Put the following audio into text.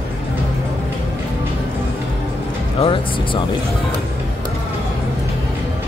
All right, 6 on 8.